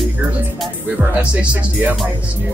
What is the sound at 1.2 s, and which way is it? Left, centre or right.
Speech, centre.